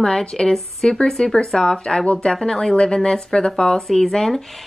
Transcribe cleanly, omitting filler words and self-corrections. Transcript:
Much. It is super, super soft. I will definitely live in this for the fall season.